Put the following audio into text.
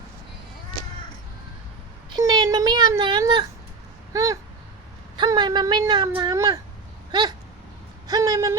ไอ้เนนมันไม่อาบน้ำนะ ฮะ ทำไมมันไม่อาบน้ำอ่ะ ฮะ ทำไมมันไม่